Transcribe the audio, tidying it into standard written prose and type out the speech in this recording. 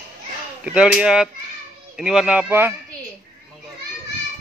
Kita lihat ini warna apa? Putih.